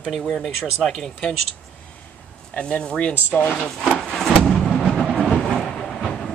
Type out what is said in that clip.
Anywhere, make sure it's not getting pinched, and then reinstall your.